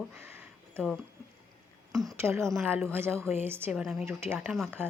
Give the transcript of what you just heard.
তো চলো, আমার আলু ভাজাও হয়ে এসছে, এবার আমি রুটি আটা মাখা।